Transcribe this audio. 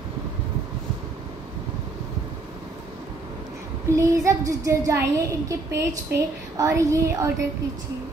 Please अब जाइए इनके पेज पे और ये ऑर्डर कीजिए।